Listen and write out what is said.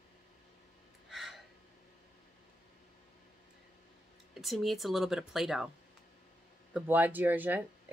To me, it's a little bit of Play-Doh. The Bois d'Argent.